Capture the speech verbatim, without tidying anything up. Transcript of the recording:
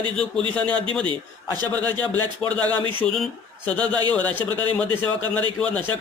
चौक police Thane हद्दीमध्ये अशा प्रकारच्या black spot जागा आम्ही शोधून सदर जागेवर अशा प्रकारे मद्यसेवा करणारे किंवा नशा.